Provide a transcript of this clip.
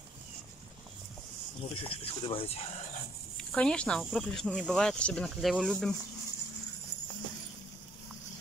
Вот еще чуточку добавить. Конечно, укроп лишним не бывает, особенно когда его любим.